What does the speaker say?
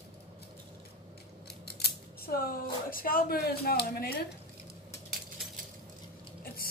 So Excalibur is now eliminated. It's